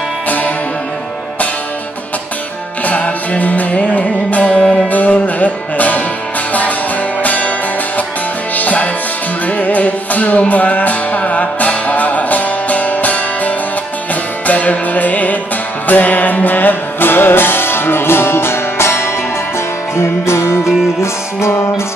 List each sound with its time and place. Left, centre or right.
2.8 s music: left
4.6 s music: centre
4.8 s music: left
7.2 s music: left
8.5 s music: left
14.5 s music: left